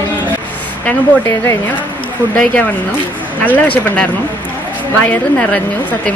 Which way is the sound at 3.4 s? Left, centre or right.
Left.